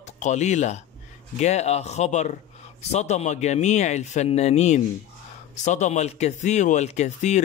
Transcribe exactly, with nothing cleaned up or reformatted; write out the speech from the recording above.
قليلة جاء خبر صدم جميع الفنانين، صدم الكثير والكثير.